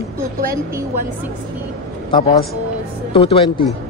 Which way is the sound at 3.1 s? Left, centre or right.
Left.